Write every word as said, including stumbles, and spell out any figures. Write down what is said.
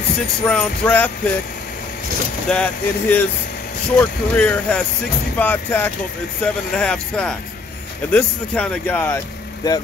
Sixth round draft pick that in his short career has sixty-five tackles and seven and a half sacks. And this is the kind of guy that